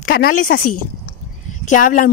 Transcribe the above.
Canales así, que hablan.